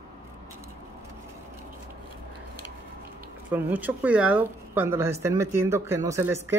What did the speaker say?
Con mucho cuidado cuando las estén metiendo que no se les queme.